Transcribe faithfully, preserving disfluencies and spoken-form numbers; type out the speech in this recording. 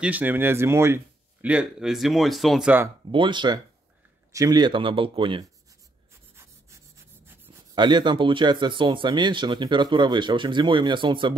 У меня зимой, зимой солнца больше, чем летом на балконе. А летом получается солнца меньше, но температура выше. В общем, зимой у меня солнце